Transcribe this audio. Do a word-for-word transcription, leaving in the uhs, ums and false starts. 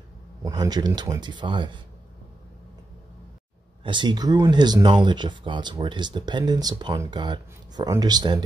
one hundred twenty-five. As he grew in his knowledge of God's Word, his dependence upon God for understanding